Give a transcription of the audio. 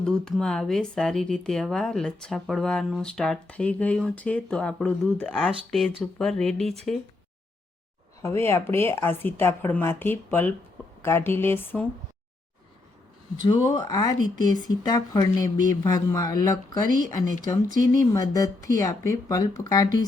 દૂધમાં હવે સારી રીતે આવા લચ્છા પડવાનું સ્ટાર્ટ થઈ ગયું છે, તો આપણું દૂધ આ સ્ટેજ ઉપર રેડી છે. હવે આપણે આ સીતાફળમાંથી પલ્પ કાઢી લેશું. જો આ રીતે સીતાફળને બે ભાગમાં અલગ કરી અને ચમચીની મદદથી આપણે પલ્પ કાઢી.